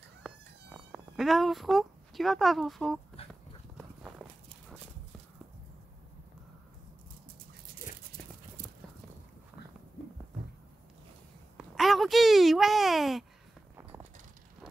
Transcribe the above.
Mais là, Froufrou, tu vas pas, Froufrou. Alors, Rocky, ouais.